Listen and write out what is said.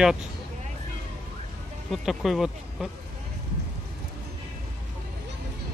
Тут такой вот.